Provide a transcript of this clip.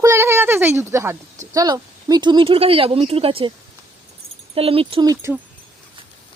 খুলে রেখে গেছে, সেই জুতোতে হাত দিচ্ছে। চলো মিঠু, মিঠুর কাছে যাবো, মিঠুর কাছে চলো। মিঠু মিঠু।